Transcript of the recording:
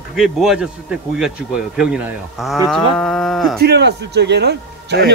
그게 모아졌을 때 고기가 죽어요. 병이 나요. 그렇지만 흐트려 놨을 적에는 전혀.